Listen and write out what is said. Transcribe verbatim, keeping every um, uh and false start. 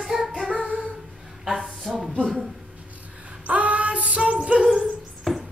とっても遊ぶ遊ぶ。